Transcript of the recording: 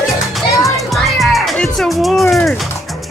It's a war.